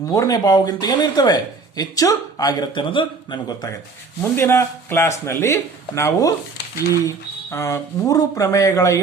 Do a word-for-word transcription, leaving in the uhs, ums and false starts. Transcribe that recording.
ಮೂರನೇ ಬಾಹುಗಿಂತ ಏನಿರ್ತವೆ? ಹೆಚ್ಚು ಆಗಿರುತ್ತೆ ಅನ್ನೋದು ನಮಗೆ ಗೊತ್ತಾಗುತ್ತೆ. ಮುಂದಿನ ಕ್ಲಾಸ್ನಲ್ಲಿ ನಾವು ಈ ಆ, ಮೂರು ಪ್ರಮೇಯಗಳ.